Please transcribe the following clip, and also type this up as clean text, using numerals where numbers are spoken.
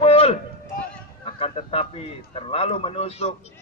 Akan tetapi terlalu menusuk.